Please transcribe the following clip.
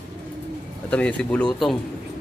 Ito may si Bulutong.